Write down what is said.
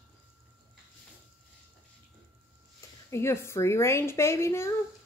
Are you a free range baby now?